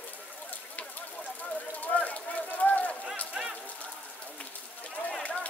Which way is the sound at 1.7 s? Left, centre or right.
Left.